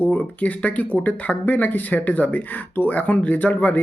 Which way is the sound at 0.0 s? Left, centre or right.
Left.